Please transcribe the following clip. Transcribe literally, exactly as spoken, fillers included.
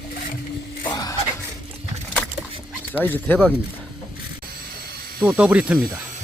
와, 사이즈 대박입니다. 또 더블 히트입니다.